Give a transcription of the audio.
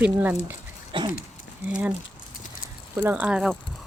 Finland. Ayan. Pulang araw.